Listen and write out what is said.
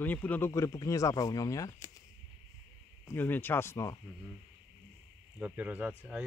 To nie pójdą do góry, póki nie zapełnią, nie? Nie będzie ciasno. Mhm. Dopiero a.